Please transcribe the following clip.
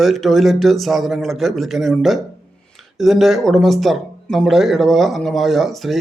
Toilet സാധനങ്ങളൊക്കെ വിൽപ്പനയുണ്ട്. ഇതിന്റെ ഉടമസ്ഥർ നമ്മുടെ ഇടവക അംഗമായ ശ്രീ.